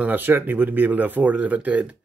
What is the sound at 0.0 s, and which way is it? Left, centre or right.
Speech, right.